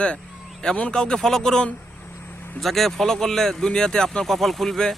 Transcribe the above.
এমন কাউকে ফলো করুন যাকে ফলো করলে দুনিয়াতে আপনার কপাল খুলবে।